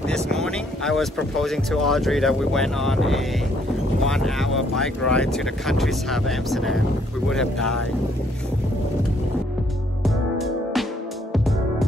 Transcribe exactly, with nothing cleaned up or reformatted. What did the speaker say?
This morning, I was proposing to Audrey that we went on a one hour bike ride to the countryside of Amsterdam. We would have died.